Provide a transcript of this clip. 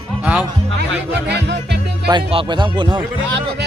เอา ไปออกไปทางพุ่นเฮา